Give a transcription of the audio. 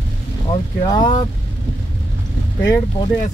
और क्या पेड़ पौधे ऐसे।